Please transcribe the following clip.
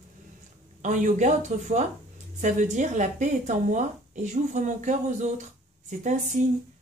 En yoga, autrefois, ça veut dire la paix est en moi et j'ouvre mon cœur aux autres. C'est un signe.